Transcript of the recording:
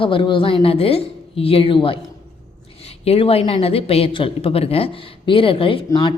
வருவது தான் என்னது? எழுவாய். எழுவாய்னா என்னது? பெயர்ச்சொல். இப்போ பாருங்க, வீரர்கள்.